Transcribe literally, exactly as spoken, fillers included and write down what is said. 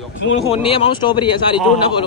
खून खून नहीं है मामू, स्ट्रॉबेरी है सारी, झूठ ना बोलो।